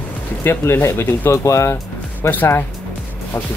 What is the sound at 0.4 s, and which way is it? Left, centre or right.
Speech, left.